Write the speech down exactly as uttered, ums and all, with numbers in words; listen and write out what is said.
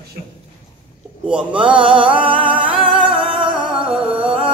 وما.